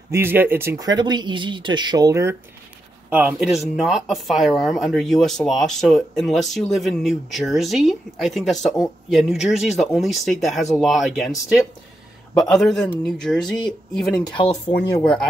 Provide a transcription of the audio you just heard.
These guys, it's incredibly easy to shoulder. It is not a firearm under U.S. law, so unless you live in New Jersey, I think that's the only, yeah, New Jersey is the only state that has a law against it. But other than New Jersey, even in California where